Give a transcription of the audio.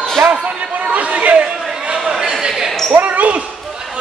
10 ثانیه برو روش دیگه. برو روش.